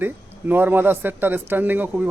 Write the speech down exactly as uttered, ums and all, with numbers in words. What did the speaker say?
নর মাদার সেটটার স্ট্যান্ডিংও খুবই।